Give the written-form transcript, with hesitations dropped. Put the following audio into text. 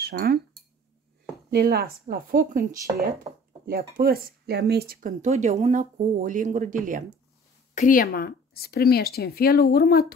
Așa. Le las la foc încet, le apăs, le amestec întotdeauna cu o lingură de lemn. Crema se primește în felul următor.